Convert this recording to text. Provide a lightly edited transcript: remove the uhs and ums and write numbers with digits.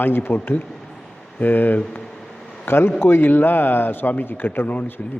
வாங்கி போட்டு கல் கோயிலாக சுவாமிக்கு கட்டணும்னு சொல்லி.